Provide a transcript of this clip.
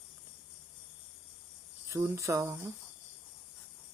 02